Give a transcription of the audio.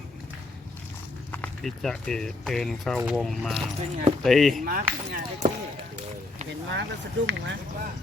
พี่จะเอเดินเข้าวงมา เป็นไง ตี เห็นม้าเป็นไงได้ที่ เห็นม้าก็สะดุ้งไหม